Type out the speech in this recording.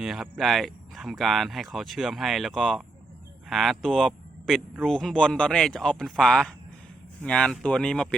นี่ครับได้ทำการให้เขาเชื่อมให้แล้วก็ หาตัวปิดรูข้างบนตอนแรกจะเอาเป็นฝา งานตัวนี้มาปิด